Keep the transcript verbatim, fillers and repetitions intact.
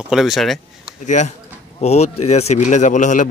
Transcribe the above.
সকলোৱে বিচাৰে। এতিয়া বহুত এতিয়া চিভিললৈ যাবলৈ হ'লে।